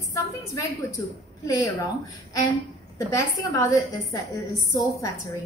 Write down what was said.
Something is very good to play around, and the best thing about it is that it is so flattering.